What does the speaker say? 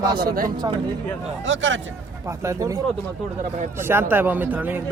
एकदम चांगली पाहताय तुम्ही, शांत आहे बा मित्रांनो एकदम.